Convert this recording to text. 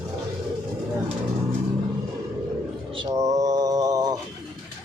Ayan. So,